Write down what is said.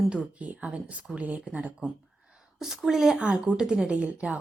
തൂക്കി അവൻ സ്കൂളിലേക്ക് നടക്കും. സ്കൂളിലെ ആൾക്കൂട്ടത്തിനിടയിൽ.